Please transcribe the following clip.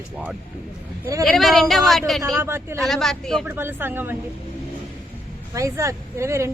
22వ ward అండి. కళాభారతి. కళాభారతి. తోపుడుపల్లి సంఘం అండి, వైజాగ్ 22.